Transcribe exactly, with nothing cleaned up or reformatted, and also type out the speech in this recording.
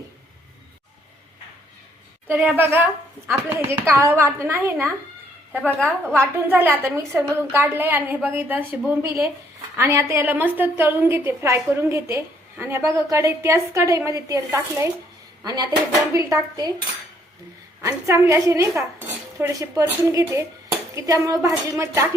तर या बघा, आपलं हे जे काळं वाटण आहे ना, हे बघा वाटून झालं, आता मिक्सरमधून काढलंय. आणि हे बघा इथं असे बोंबील आहे आणि आता याला मस्त तळून घेते, फ्राय करून घेते. आणि हे बघा कढई, त्याच कढईमध्ये तेल टाकलंय आणि आता हे बोंबील टाकते आणि चांगले असे नाही का थोडेसे परतून घेते की त्यामुळे भाजीमध्ये टाकले.